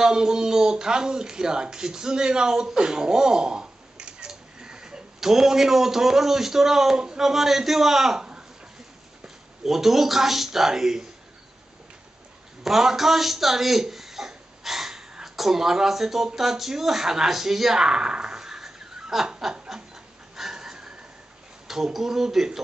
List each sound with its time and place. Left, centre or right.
0.0 s speech: centre
9.7 s speech: centre
12.6 s a man's voice: centre
20.3 s a sound: centre
21.6 s speech: centre